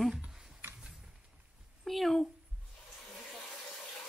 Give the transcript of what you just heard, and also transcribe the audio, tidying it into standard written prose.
Meow.